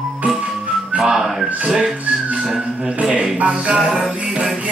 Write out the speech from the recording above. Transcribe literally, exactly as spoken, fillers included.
Five, six, seven, eight. I gotta leave again.